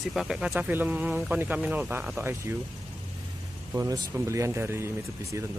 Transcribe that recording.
Masih pakai kaca film Konica Minolta atau ISU. Bonus pembelian dari Mitsubishi tentu.